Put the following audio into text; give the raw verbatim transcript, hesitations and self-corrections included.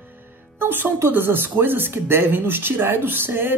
Não são todas as coisas que devem nos tirar do sério.